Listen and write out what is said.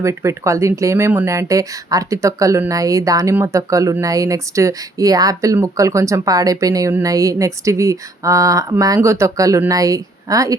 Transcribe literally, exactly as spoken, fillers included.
పెట్టి పెట్టుకోవాలి. దీంట్లో ఏమేమి ఉన్నాయంటే అరటి తొక్కలు ఉన్నాయి, దానిమ్మ తొక్కలు ఉన్నాయి, నెక్స్ట్ ఈ యాపిల్ ముక్కలు కొంచెం పాడైపోయినవి ఉన్నాయి, నెక్స్ట్ ఇవి మ్యాంగో తొక్కలు ఉన్నాయి.